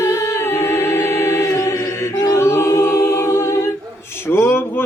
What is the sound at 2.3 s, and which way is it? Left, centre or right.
A capella, left.